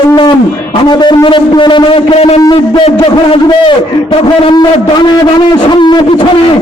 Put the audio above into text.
বললাম, আমাদের মুরব্বী ওলামায়ে কেরামের নির্দেশ যখন আসবে তখন আমরা ডানে বামে সামনে পিছনে।